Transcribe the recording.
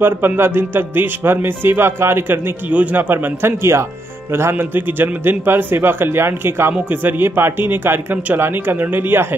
पर 15 दिन तक देश भर में सेवा कार्य करने की योजना पर मंथन किया। प्रधानमंत्री के जन्मदिन पर सेवा कल्याण के कामों के जरिए पार्टी ने कार्यक्रम चलाने का निर्णय लिया है।